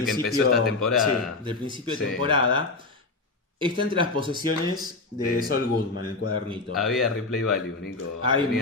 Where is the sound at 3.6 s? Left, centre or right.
Centre.